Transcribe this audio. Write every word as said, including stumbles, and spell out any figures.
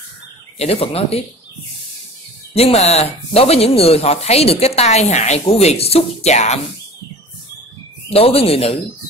Và Đức Phật nói tiếp, nhưng mà đối với những người họ thấy được cái tai hại của việc xúc chạm đối với người nữ.